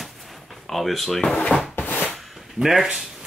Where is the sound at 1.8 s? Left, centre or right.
Left.